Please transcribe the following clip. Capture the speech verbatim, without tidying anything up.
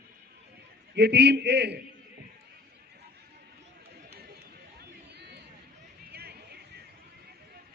ये टीम ए है।